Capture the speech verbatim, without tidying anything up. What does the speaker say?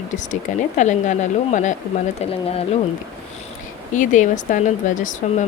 District అని తెలంగాణలో, మన మన తెలంగాణలో ఉంది. ఈ దేవస్థానం ధ్వజస్తంభం.